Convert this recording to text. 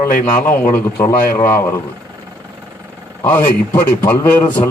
வரலைனாலும் உங்களுக்கு 900 ரூபா வருது. ஆக இப்படி பல்வேறு.